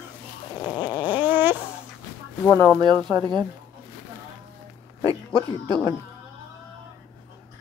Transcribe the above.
You want it on the other side again? Hey, what are you doing?